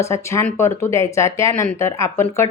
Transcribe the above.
असा छान परतू द्यायचा. त्यानंतर आपण कट.